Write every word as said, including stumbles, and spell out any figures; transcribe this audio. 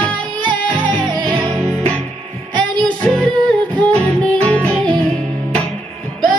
I am, and you should have cut me clean. But